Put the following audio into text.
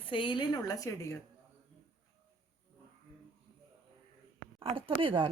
സെയിലിനുള്ള ചെടികൾ. അടുത്തത് ഇതാണ്.